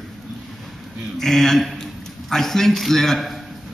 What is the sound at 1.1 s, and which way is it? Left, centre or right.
A man's voice, centre.